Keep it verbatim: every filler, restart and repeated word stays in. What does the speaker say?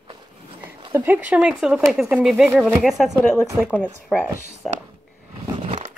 The picture makes it look like it's gonna be bigger, but I guess that's what it looks like when it's fresh. So,